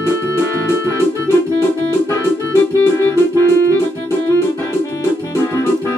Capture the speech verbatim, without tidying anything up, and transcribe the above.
(no speech)